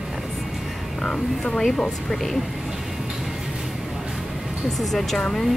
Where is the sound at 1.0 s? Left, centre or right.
Left.